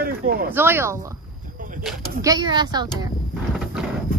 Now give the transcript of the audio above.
Zoil, get your ass out there.